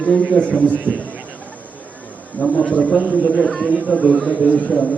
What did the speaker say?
ಏಕೈಕ ಸಂಸ್ಥೆ. ನಮ್ಮ ಪ್ರಪಂಚದಲ್ಲಿ ಅತ್ಯಂತ ದೊಡ್ಡ ದೇಶ.